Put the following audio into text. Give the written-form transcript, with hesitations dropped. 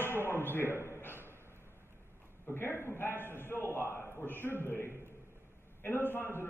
Storms hit. But care and compassion is still alive, or should be, in those times that